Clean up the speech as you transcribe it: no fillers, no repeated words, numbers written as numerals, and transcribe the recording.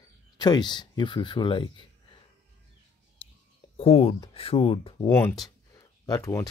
Choice if you feel like. Could, should, won't. That won't.